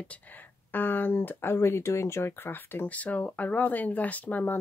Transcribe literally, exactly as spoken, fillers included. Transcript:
And I really do enjoy crafting, so I rather invest my money.